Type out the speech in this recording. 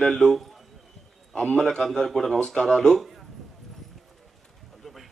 చెల్లెళ్ళు, అమ్మలకు అందరికి కూడా నమస్కారాలు.